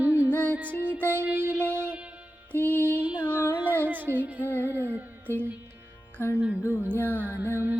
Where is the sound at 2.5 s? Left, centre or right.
Left.